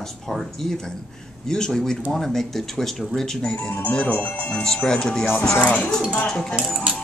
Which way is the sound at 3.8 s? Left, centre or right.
Left.